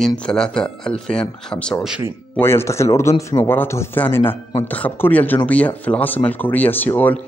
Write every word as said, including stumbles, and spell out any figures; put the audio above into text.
ثلاثة ألفين وخمسة وعشرين. ويلتقي الأردن في مباراته الثامنة منتخب كوريا الجنوبية في العاصمة الكورية سيول.